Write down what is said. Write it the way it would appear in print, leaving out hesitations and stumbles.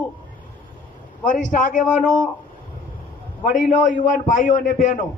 વરિષ્ઠ આગેવાનો, વડીલો, યુવાન ભાઈઓ અને બહેનો.